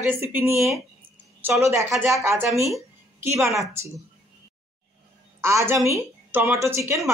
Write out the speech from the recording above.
Recipe নিয়ে। চলো দেখা যাক আজ আমি কি বানাচ্ছি। আজ আমি টমেটো চিকেন।